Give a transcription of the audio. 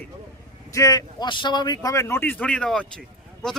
যে অস্বাভাবিকভাবে নোটিশ ধরিয়ে দেওয়া হচ্ছে। প্রথমে।